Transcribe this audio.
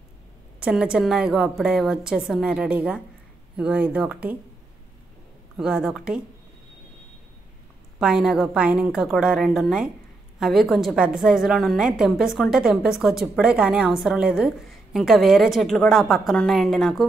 చిన్న చిన్న ఇగో అప్పుడే వచ్చేస్తున్నాయి రెడీగా. ఇగో ఇదొకటి, ఇగో అదొకటి, పైన ఇగో పైన ఇంకా కూడా రెండు ఉన్నాయి. అవి కొంచెం పెద్ద సైజులోనే ఉన్నాయి. తెంపేసుకుంటే తెంపేసుకోవచ్చు ఇప్పుడే, కానీ అవసరం లేదు. ఇంకా వేరే చెట్లు కూడా ఆ పక్కన ఉన్నాయండి నాకు.